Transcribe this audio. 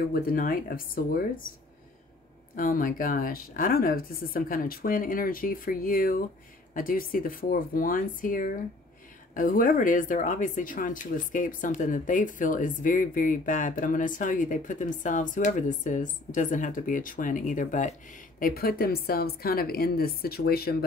With the Knight of Swords. Oh my gosh. I don't know if this is some kind of twin energy for you. I do see the Four of Wands here. Whoever it is, they're obviously trying to escape something that they feel is very, very bad. But I'm going to tell you, they put themselves, whoever this is, it doesn't have to be a twin either, but they put themselves kind of in this situation.